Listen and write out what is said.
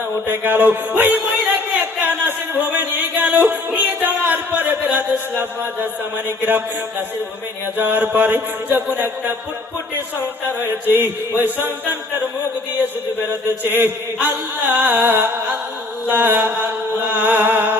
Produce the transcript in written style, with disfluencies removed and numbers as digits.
উঠে গেল। ওই মহিলাকে একটা নাসির ভূমে নিয়ে গেল। নিয়ে যাওয়ার পরে বেরাত ইসলাম মানিকরাম নাসির ভূমে নিয়ে যাওয়ার পরে যখন একটা ফুটফুটে সন্তান হয়েছে, ওই সন্তানটার মুখ দিয়ে শুধু বেরোতেছে আল্লাহ আল্লাহ আল্লাহ।